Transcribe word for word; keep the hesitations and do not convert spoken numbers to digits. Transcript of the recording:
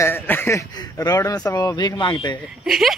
Road में सब वो भीख मांगते हैं।